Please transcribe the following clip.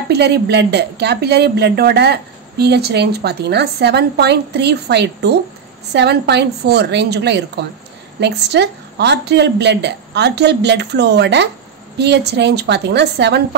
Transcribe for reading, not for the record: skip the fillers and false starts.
Capillary பிளட்டோட pH range பார்த்தீங்கன்னா 7.35 to 7.4 ரேஞ்சுக்குள்ளே இருக்கும். Next arterial blood ஃப்ளோவோட pH range பார்த்தீங்கன்னா 7.